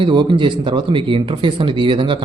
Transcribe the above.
ఇది ఓపెన్ చేసిన తర్వాత మీకు ఇంటర్ఫేస్ అనేది ఈ విధంగా.